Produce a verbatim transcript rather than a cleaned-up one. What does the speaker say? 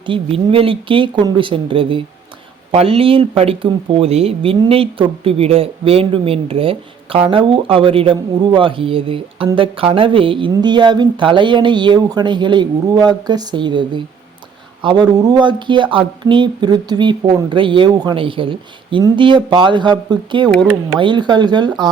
விண்வெளிக்கே கொண்டு சென்றது. பள்ளியில் படிக்கும் போதே விண்ணை தொட்டுவிட வேண்டும் என்ற கனவு அவரிடம் உருவாகியது. அந்த கனவே இந்தியாவின் தலையணை ஏவுகணைகளை உருவாக்க செய்தது. அவர் உருவாக்கிய அக்னி, பிருத்வி போன்ற ஏவுகணைகள் இந்திய பாதுகாப்புக்கே ஒரு மைல்கல்கள்.